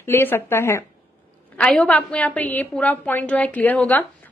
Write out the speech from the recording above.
ले सकता है। I hope आपको यहाँ पर ये पूरा पॉइंट जो है क्लियर होगा।